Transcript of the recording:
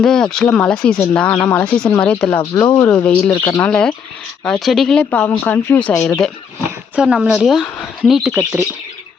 வந்து ஆக்சுவலாக மழை சீசன் தான். ஆனால் மழை சீசன் மாதிரியே தெரியல, அவ்வளோ ஒரு வெயில் இருக்கிறனால செடிகளே பாவம் கன்ஃபியூஸ் ஆயிடுது. ஸோ நம்மளுடைய நீட்டு கத்திரி.